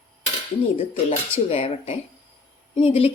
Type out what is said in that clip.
ഇനി ഇത് തിളച്ച് വേവട്ടെ. ഇനി ഇതിലേക്ക്